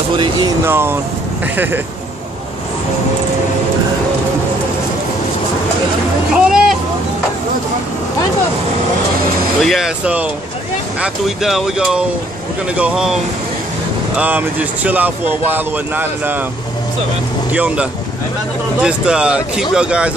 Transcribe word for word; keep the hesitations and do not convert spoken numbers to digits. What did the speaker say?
That's what he eating on. But yeah, so after we done, we go, we're gonna go home um, and just chill out for a while or whatnot, and um, What's up, man? Gionda. Just uh, keep your guys.